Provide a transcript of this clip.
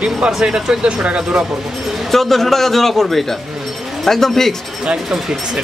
ডিম পারছে, এটা 1400 টাকা জোড়া পড়বে। 1400 টাকা জোড়া পড়বে এটা, একদম ফিক্সড। একদম ফিক্সড।